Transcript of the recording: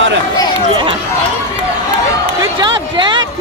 Yeah. Good job, Jack.